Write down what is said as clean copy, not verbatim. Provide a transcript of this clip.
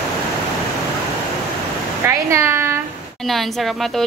Kain na! Ano, ang sarap matulog.